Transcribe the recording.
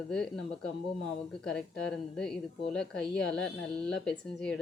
நம்ம கம்பு மாவுக்கு கரெக்டாக இருந்தது. இது போல் கையால் நல்லா பிசைஞ்சு.